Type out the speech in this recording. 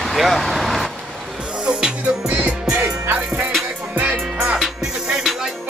Yeah. So we the big, hey, I done came back from nothing, huh? Niggas hate me like.